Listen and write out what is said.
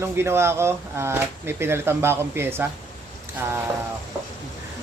Anong ginawa ko? At may pinalitan ba akong pyesa?